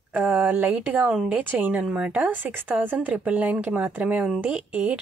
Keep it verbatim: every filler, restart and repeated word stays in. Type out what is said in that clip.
లైట్గా ఉండే చైన్ అనమాట. Six thousand triple నైన్కి మాత్రమే ఉంది. ఎయిట్.